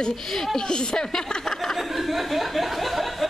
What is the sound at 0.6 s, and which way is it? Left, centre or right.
Speech, left.